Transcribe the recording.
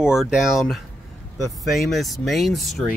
Down the famous Main Street.